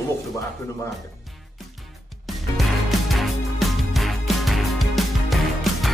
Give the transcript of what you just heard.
Belofte waar kunnen maken.